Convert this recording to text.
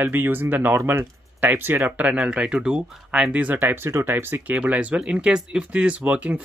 I'll be using the normal Type-C adapter and I'll try to do, and this is a Type-C to Type-C cable as well. In case if this is working